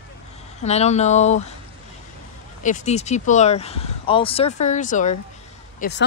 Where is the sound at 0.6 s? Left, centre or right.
Centre.